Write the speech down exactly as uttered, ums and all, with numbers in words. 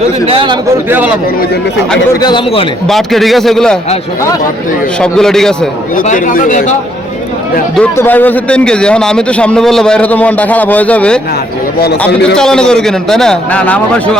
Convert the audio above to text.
যদি নেন আমি গরু দিয়ে ফেলাবো, আমি গরু দিয়ে যাবো ওখানে। বাটকে ঠিক আছে এগুলা? হ্যাঁ, সবগুলো ঠিক আছে। দুধ তো ভাই বলছে তিন কেজি। এখন আমি তো সামনে বললে বাইরে তো মনটা খারাপ হয়ে যাবে। আপনি তো চালানো গরু কেনেন, তাই না? না না, আমার।